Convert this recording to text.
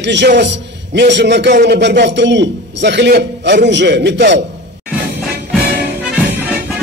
Отличалась меньшим накалом и борьба в тылу за хлеб, оружие, металл.